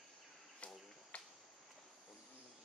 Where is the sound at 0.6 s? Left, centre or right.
Left.